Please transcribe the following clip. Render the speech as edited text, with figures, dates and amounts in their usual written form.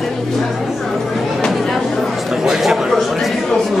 Στα κορίτσια πάνε, κορίτσια.